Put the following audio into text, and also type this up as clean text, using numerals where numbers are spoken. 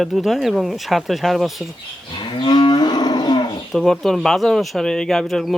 দুধ হয় এবং সাথে 7 বছর। তো বর্তমান বাজার অনুসারে এই গাভীটার।